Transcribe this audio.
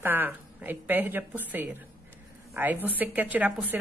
Aí perde a pulseira. Aí você quer tirar a pulseira.